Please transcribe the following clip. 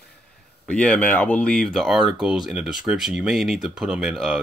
But yeah, man, I will leave the articles in the description. You may need to put them in